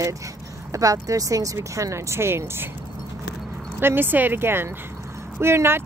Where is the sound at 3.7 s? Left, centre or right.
Right.